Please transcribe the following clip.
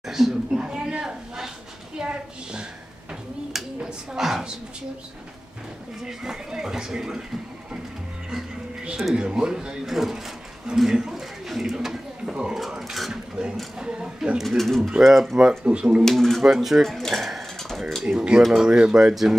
Stand up. Yeah, can we eat some chips? What you say, buddy? Say there, money. How you doing? I'm here. How you doing? Oh, I can't complain. Got some good news. Well, my Know some of the movies Patrick, run over here by Janelle.